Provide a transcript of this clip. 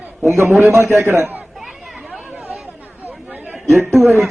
உங்க மூலியமா கேக்குறேன். 8 வழி.